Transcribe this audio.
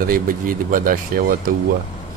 3 بجې د بعد دا شی ورته ووه.